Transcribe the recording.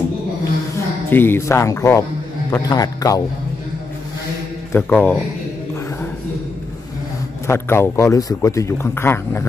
ที่สร้างครอบพระธาตุเก่า แต่ก็ ธาตุเก่าก็รู้สึกว่าจะอยู่ข้างๆนะครับ